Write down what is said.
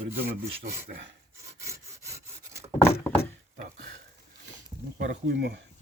Перейдемо на більш товсте. Так. Ну, порахуємо.